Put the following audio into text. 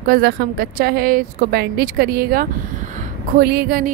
आपका ज़ख़म कच्चा है, इसको बैंडेज करिएगा, खोलिएगा नहीं।